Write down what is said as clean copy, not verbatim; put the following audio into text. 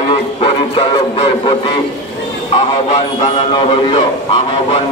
মালিক পরিচালকদের প্রতি আহ্বান জানানো হইল। আহ্বান।